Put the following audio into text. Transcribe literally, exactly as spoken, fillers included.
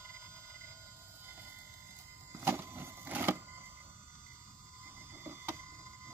(no speech)